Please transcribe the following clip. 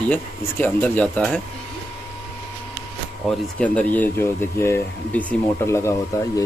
ये इसके अंदर जाता है और इसके अंदर ये जो देखिए डीसी मोटर लगा होता है, ये।